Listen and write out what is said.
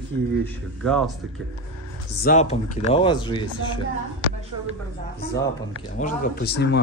Такие вещи, галстуки, запонки, да, у вас же есть еще? Да, большой выбор запонок. Запонки. А можно я поснимаю?